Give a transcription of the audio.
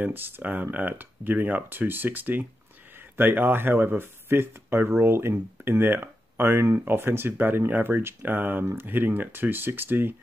Against at giving up 260. They are, however, fifth overall in their own offensive batting average, hitting at 260.